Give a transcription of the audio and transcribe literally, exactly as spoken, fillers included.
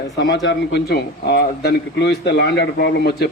సమాచారాన్ని కొంచెం ఆ, దానికి క్లూ ఇస్తే law and order problem వచ్చే.